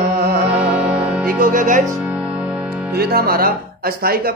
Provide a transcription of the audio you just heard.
ठीक हो गया गाइस। तो ये था हमारा अस्थाई का।